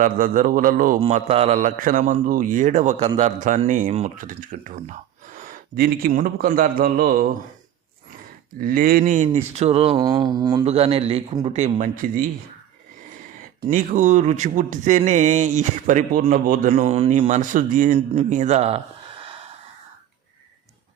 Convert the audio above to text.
దరువులలో మతాల లక్షణమందు ఏడవ కందార్థాన్ని ముచ్చటించుకుంటూ ఉన్నాం. దీనికి మునుపు కందార్థంలో లేని నిష్ఠూరం ముందుగానే లేకుండుటే మంచిది, నీకు రుచి పుట్టితేనే ఈ పరిపూర్ణ బోధను నీ మనసు దీని మీద.